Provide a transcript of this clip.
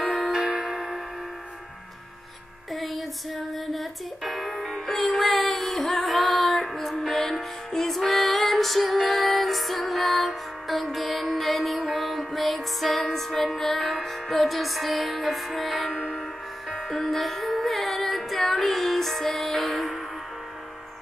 And you tell her that the only way her heart will mend is when she learns to love again. And it won't make sense right now, but you're still a friend. And then you let her down easy.